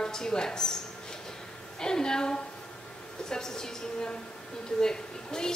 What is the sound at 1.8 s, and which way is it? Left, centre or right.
A woman's voice, centre.